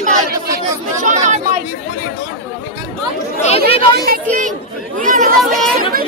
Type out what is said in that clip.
Switch on our mic. Everybody heckling. This is the way.